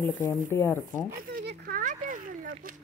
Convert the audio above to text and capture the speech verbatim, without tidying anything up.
உங்களுக்கு எம்டியாக இருக்கும்.